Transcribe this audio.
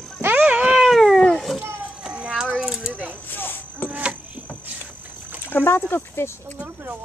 Now are we moving? I'm about to go fishing. A little bit of